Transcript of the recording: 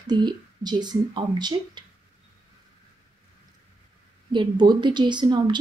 the JSON object, get both the JSON object.